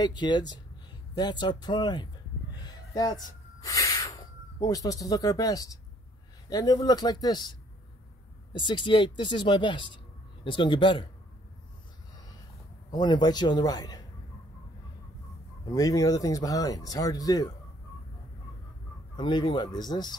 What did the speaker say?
Kids, that's our prime. That's when we're supposed to look our best. I never looked like this. At 68, this is my best. It's going to get better. I want to invite you on the ride. I'm leaving other things behind. It's hard to do. I'm leaving my business.